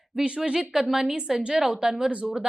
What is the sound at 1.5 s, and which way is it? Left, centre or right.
Speech, right.